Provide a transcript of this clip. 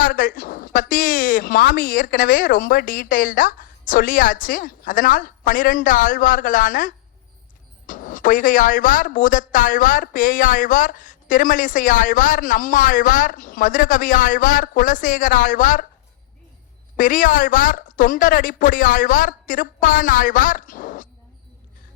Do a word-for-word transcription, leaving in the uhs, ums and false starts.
பத்தி மாமி ஏற்கனவே ரொம்ப டீட்டெயில்டா சொல்லியாச்சு. அதனால் பனிரெண்டு ஆழ்வார்களான பொய்கை ஆழ்வார், பூதத்தாழ்வார், பேயாழ்வார், திருமழிசை ஆழ்வார், நம்மாழ்வார், மதுரகவி ஆழ்வார், குலசேகர ஆழ்வார், பெரியாழ்வார், தொண்டரடிப்பொடி ஆழ்வார், திருப்பாண் ஆழ்வார்.